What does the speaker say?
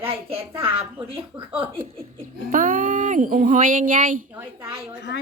ได้ 130,000 ผู้เดียวค่อย ป้าง อุ้มหอยยังใหญ่ หอยทราย หอย